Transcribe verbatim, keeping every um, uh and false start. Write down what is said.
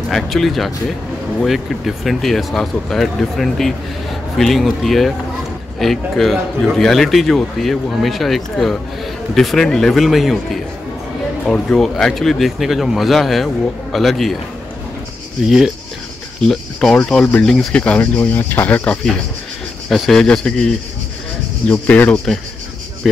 Actually जाके वो एक डिफरेंट ही एहसास होता है, डिफरेंट ही फीलिंग होती है। एक जो रियलिटी जो होती है वो हमेशा एक डिफरेंट लेवल में ही होती है और जो एक्चुअली देखने का जो मज़ा है वो अलग ही है। ये tall tall buildings के कारण जो यहाँ छाया काफ़ी है, ऐसे है जैसे कि जो पेड़ होते हैं।